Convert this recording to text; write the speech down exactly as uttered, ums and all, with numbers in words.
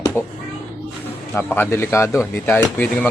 Po. Napakadelikado. Hindi tayo pwedeng mag